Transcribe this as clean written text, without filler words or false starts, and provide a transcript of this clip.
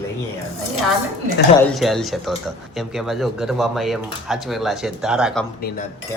અહીંયા હાલે. અહીંયા હાલે જ ને. હાલશે હાલશે તો. કેમ કે એમાં જો ગરબામાં એમ સાચવેલા છે ધારા કંપનીના.